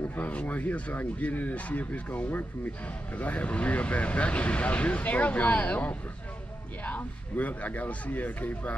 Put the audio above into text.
Find one here so I can get in and see if it's gonna work for me. Cause I have a real bad back injury. I really They're supposed to be on a low. walker. Yeah. Well, I got a CLK5.